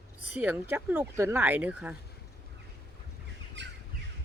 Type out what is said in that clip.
เสียงจักนกตัวไหนเนี่ยค่ะ